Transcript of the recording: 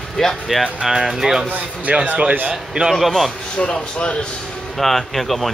Yeah. Yeah, and Leon's got his. You not haven't got them on? Short arm sliders. No, you haven't got them on.